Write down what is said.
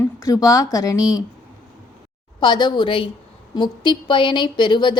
கிருபாகரனே. பதவுரை: முக்திப் பயனைப் பெறுவதற்குரிய.